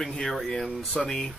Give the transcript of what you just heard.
Here in sunny